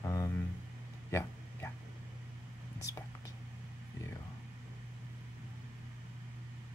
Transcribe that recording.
Yeah. Inspect. View.